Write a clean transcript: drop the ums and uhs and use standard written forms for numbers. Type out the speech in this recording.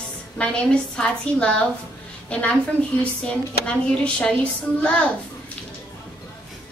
My name is Tati Love, and I'm from Houston, and I'm here to show you some love.